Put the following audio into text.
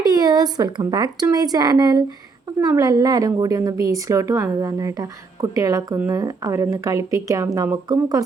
Dears, welcome back to my channel. അപ്പം നമ്മളെല്ലാവരും കൂടി ഒന്ന് ബീച്ചിലോട്ട് വന്നതാണ് കേട്ടോ. കുട്ടികളൊക്കെ ഒന്ന് അവരൊന്ന് കളിപ്പിക്കാം, നമുക്കും കുറച്ച്.